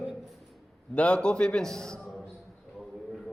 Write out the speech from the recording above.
The coffee beans.